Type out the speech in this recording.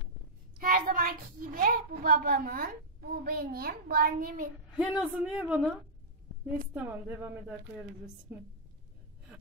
Her zamanki gibi bu babamın, bu benim, bu annemin. Nasıl, niye bana? Neyse tamam, devam eder koyarız üstüne.